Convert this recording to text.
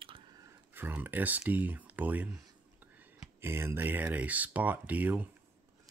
From SD Bullion, and they had a spot deal.